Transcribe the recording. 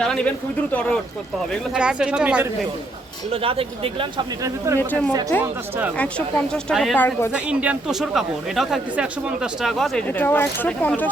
যারা নেবেন খুবই দ্রুত অর্ডার করতে হবে। এগুলো থাকছে সব নেটের ভিতর। এগুলো যা দেখলাম সব নেটের ভিতর। নেটের মধ্যে 150 টাকা। 150 টাকা পার গজ। ইন্ডিয়ান তোষর কাপড়, এটাও থাকতেছে 150 টাকা গজ। এই যে এটাও 150।